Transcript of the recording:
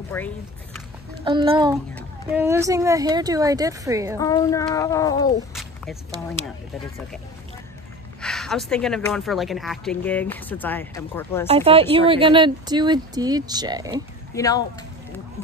Braids. Oh no. You're losing the hairdo I did for you. Oh no. It's falling out, but it's okay. I was thinking of going for like an acting gig since I am quirkless. I thought you were gonna do a DJ. You know,